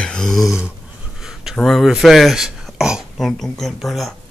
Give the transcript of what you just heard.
Turn around real fast. Oh, don't burn out.